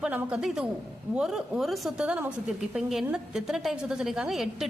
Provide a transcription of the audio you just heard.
இப்போ நமக்கு வந்து இது ஒரு சுத்து தான் நமக்கு சுத்தி இருக்கு. இப்போ இங்க என்ன எத்தனை டைம் சுத்த சொல்லியிருக்காங்க? 8.